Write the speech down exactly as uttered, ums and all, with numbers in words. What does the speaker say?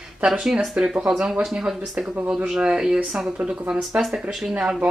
Ta roślina, z której pochodzą, właśnie choćby z tego powodu, że są wyprodukowane z pestek rośliny albo